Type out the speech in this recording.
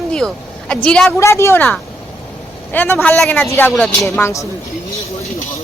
দিও, আর জিরা গুঁড়া দিও না, এটা তো ভাল লাগে না জিরা গুঁড়া দিলে মাংস।